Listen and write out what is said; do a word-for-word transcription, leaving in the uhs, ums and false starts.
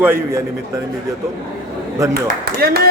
या निमित्ताने मी देतो. धन्यवाद.